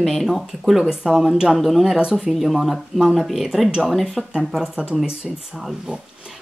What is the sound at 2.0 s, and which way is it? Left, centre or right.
Speech, centre.